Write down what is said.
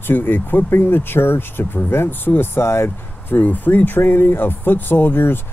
To equipping the church to prevent suicide through free training of foot soldiers.